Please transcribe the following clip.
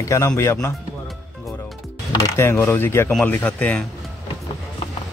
क्या नाम भैया अपना? गौरव। देखते हैं गौरव जी क्या कमाल दिखाते हैं।